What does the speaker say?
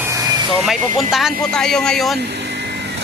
So may pupuntahan po tayo ngayon.